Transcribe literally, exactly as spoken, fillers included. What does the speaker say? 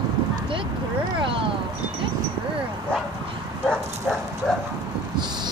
Good girl. Good girl.